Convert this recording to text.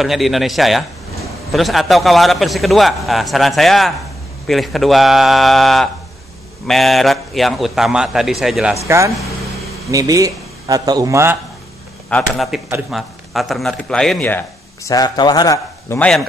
Di Indonesia ya. Terus atau Kawahara versi kedua. Nah, saran saya pilih kedua merek yang utama tadi saya jelaskan, Nibi atau Uma. Alternatif, aduh maaf, alternatif lain ya saya Kawahara. Lumayan.